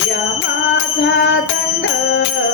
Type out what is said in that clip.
या माझा दंड.